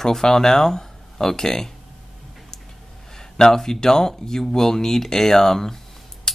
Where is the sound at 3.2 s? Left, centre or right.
Centre.